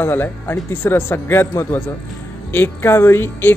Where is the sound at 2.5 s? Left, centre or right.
Left.